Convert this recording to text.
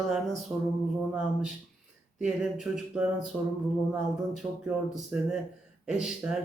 Başkalarının sorumluluğunu almış. Diyelim çocukların sorumluluğunu aldın, çok yordu seni. Eşler.